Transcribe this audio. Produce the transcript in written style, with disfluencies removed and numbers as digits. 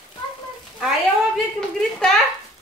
Aí eu ouvi aquilo gritar.